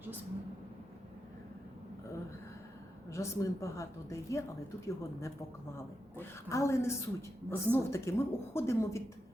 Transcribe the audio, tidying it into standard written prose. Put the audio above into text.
Жасмин. Жасмин багато де є, але тут його не поклали. От так. Але не суть. Знов таки, ми уходимо від.